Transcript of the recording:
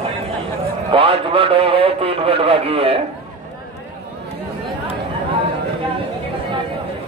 5 minute हो गए, 3 minute बाकी है।